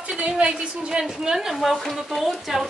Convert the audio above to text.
Afternoon, ladies and gentlemen, and welcome aboard Delta.